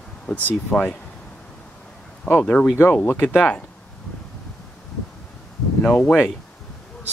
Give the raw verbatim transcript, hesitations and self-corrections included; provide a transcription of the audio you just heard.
Let's see if I... Oh, there we go. Look at that. No way.